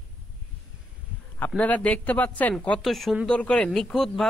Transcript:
আপনারা দেখতে পাচ্ছেন কত সুন্দর করে নিখুঁত।